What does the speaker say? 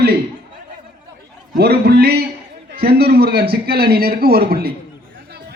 ஒரு புள்ளி செந்தூர் முருகன் சிக்கல் அணியினருக்கு ஒரு புள்ளி.